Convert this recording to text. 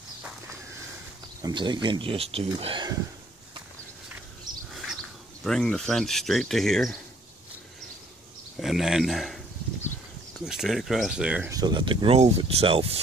I'm thinking just to bring the fence straight to here and then go straight across there so that the grove itself